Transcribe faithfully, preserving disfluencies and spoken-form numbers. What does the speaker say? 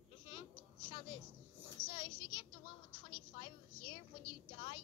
Mm-hmm. Found this. So if you get the one with twenty-five over here, when you die,